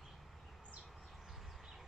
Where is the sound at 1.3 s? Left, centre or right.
Centre.